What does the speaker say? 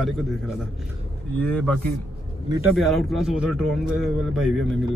को देख रहा था ये। बाकी मीटअप यार आउट क्लास हुआ था, ड्रोन वाले भाई भी हमें मिल।